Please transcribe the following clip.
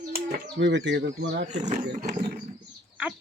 তুমি বেঁচে গেছো, তোমার আটকে থেকে।